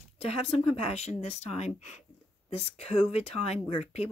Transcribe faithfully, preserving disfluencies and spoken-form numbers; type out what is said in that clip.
To have some compassion this time, this COVID time where people